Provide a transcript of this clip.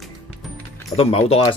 都唔係好多啊。